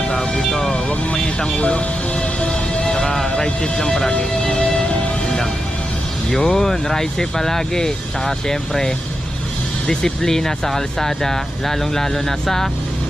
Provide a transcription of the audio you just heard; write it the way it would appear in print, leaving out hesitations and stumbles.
Tawag dito, huwag mainit ang ulo. Saka ride safe lang palagi. Yun lang. Yun, ride safe palagi. Tsaka syempre, disiplina sa kalsada, lalong-lalo na sa